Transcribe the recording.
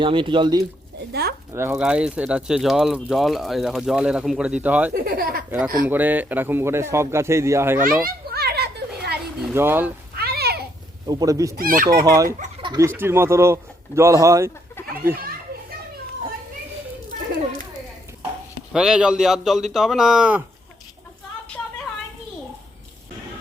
আমি একটু জল দিই। দাও। দেখো গাইস, এটা হচ্ছে জল, জল এই দেখো জল এরকম করে দিতে হয়, এরকম করে এরকম করে সব গাছেই দেওয়া হয়ে গেল জল। উপরে বৃষ্টির মতো হয়, বৃষ্টির মতো জল হয়। হয়ে গেছে জল দিয়ে, আর জল দিতে হবে না। সব তবে হয়নি।